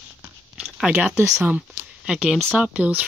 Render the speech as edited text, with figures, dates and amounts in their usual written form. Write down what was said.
I got this at GameStop. It was